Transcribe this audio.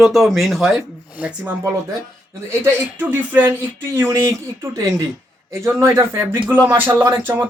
তো মেইন হয় ম্যাক্সিমাম পলোতে, কিন্তু এটা একটু ডিফারেন্ট, একটু ইউনিক, একটু ট্রেন্ডি। এই জন্য এটার ফ্যাব্রিকগুলো মাশাআল্লাহ অনেক চমৎকার।